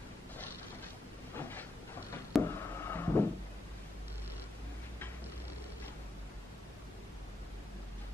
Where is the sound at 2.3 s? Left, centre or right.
Centre.